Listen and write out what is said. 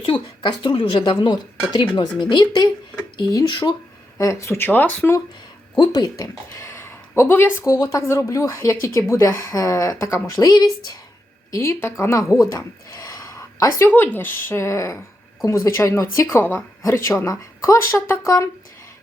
Цю каструлю вже давно потрібно змінити і іншу сучасну купити. Обов'язково так зроблю, як тільки буде така можливість і така нагода. А сьогодні ж, кому, звичайно, цікава гречана каша така.